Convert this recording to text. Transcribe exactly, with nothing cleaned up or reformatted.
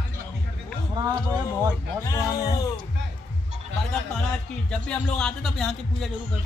पुराना तो है, बहुत बहुत पुराने है। बरगद महाराज की जब भी हम लोग आते तब यहाँ की पूजा जरूर करते।